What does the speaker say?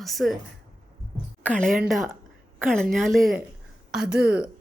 കളയണ്ട, കളഞ്ഞാൽ അത്.